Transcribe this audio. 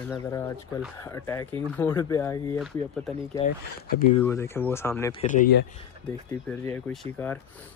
ज़रा आजकल attacking mode पे आ गई है, पता नहीं क्या है। अभी भी वो देखें, वो सामने फिर रही है, देखती फिर रही है कोई शिकार।